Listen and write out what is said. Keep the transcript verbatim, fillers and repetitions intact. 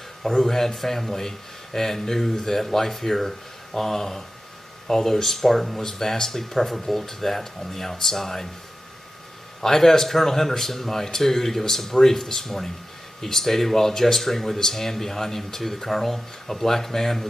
Or who had family and knew that life here, uh, although Spartan, was vastly preferable to that on the outside. I've asked Colonel Henderson, my two, to give us a brief this morning, he stated while gesturing with his hand behind him to the colonel, a black man with